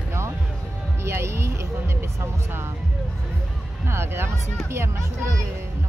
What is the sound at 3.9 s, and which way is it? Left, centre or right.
Speech, right.